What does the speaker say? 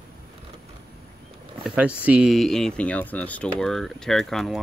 If I see anything else in a store, Terracon